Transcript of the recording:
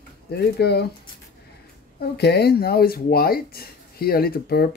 There you go. Okay, now it's white. Here a little purple.